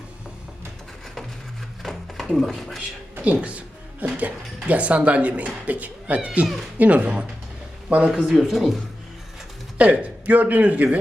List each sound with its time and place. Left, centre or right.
1.8 s a sound: centre
3.2 s speech: centre
8.1 s speech: centre
9.7 s speech: centre